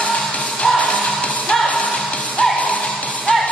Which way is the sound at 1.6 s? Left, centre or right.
Centre.